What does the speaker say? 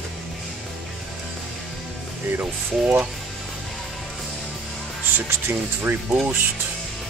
804, 16.3 boost.